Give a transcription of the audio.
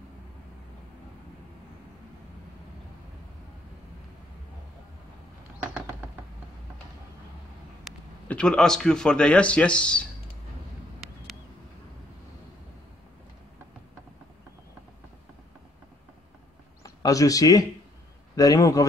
It will ask you for the yes, yes. As you see, the removing of